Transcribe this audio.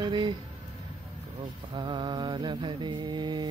Hare Gopala Hare.